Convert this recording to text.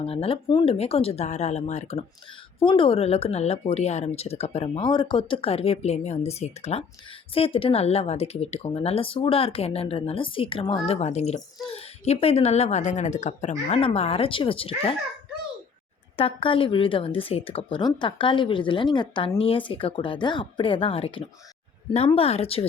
அதனால் பூண்டுமே கொஞ்சம் தாராளமாக இருக்கணும். பூண்டு ஓரளவுக்கு நல்லா பொரிய ஆரம்பித்ததுக்கப்புறமா ஒரு கொத்து கருவேப்பிலையுமே வந்து சேர்த்துக்கலாம். சேர்த்துட்டு நல்லா வதக்கி விட்டுக்கோங்க. நல்லா சூடாக இருக்க எண்ணெய்ன்றதுனால சீக்கிரமாக வந்து வதங்கிடும். இப்போ இது நல்லா வதங்கினதுக்கப்புறமா நம்ம அரைச்சி வச்சுருக்க தக்காளி விழுதை வந்து சேர்த்துக்க போகிறோம். தக்காளி விழுதில் நீங்கள் தண்ணியே சேர்க்கக்கூடாது, அப்படியே தான் அரைக்கணும். நம்ம அரைச்சி.